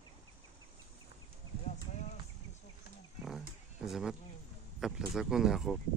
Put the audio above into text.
Azamat aplasa ku naxob.